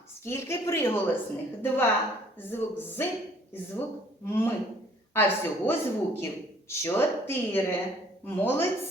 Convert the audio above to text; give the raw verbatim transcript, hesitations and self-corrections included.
Скільки приголосних? Два. Звук З і звук М. А всього звуків чотири. Молодці.